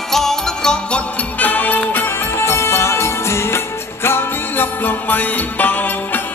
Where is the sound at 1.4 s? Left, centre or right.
Left.